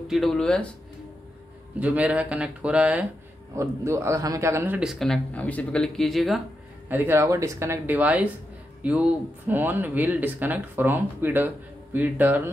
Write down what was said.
TWS जो मेरा है कनेक्ट हो रहा है। और अगर हमें क्या करना है, डिस्कनेक्ट, अब इसी पे क्लिक कीजिएगा, दिख रहा होगा disconnect device, you phone will disconnect from P turn।